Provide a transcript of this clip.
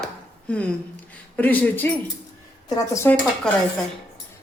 रिशूची. तर आता स्वयंपाक करायचा आहे.